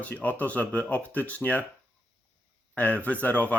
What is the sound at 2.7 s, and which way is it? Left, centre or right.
Speech, left.